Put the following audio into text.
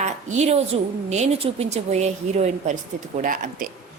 ఈరోజు నేను చూపించబోయే హీరోయిన్ పరిస్థితి కూడా అంతే.